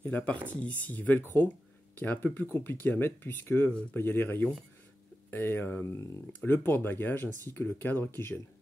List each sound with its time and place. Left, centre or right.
0.0 s speech: left